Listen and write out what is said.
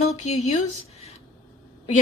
Milk you use.